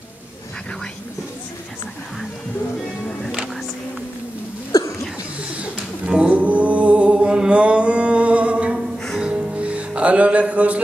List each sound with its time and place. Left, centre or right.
6.0 s music: right